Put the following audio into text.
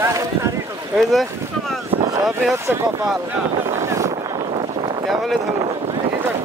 এই যে সবই হচ্ছে কপাল, কেবলই ধরলো।